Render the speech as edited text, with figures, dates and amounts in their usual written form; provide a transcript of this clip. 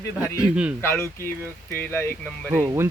बी भारी आहे. काळुकी केळीला एक नंबर आहे. हो.